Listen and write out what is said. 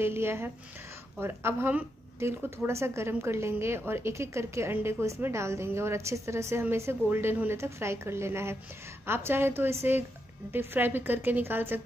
ले लिया है और अब हम तेल को थोड़ा सा गर्म कर लेंगे और एक एक करके अंडे को इसमें डाल देंगे और अच्छे तरह से हमें इसे गोल्डन होने तक फ्राई कर लेना है। आप चाहें तो इसे डीप फ्राई भी करके निकाल सकते।